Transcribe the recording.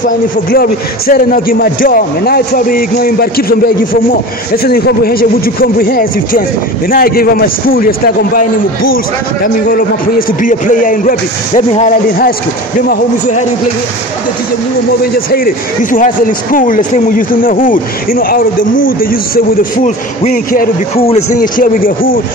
Finding for glory, said a knock in my door. And I try to ignore him, but keeps on begging for more. That's in comprehension, would you comprehensive tense? Then I gave up my school, you start combining with bulls. That means all of my prayers to be a player in rugby. Let me highlight in high school. Me and my homies were hiding play. The teacher knew more than just hated. Used to hustle in school, the same we used in the hood. You know, out of the mood, they used to say with the fools. We ain't care to be cool, as sing a chair we get hood.